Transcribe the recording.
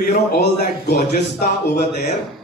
You know, all that gorgeous over there.